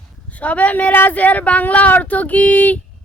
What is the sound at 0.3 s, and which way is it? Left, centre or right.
Speech, left.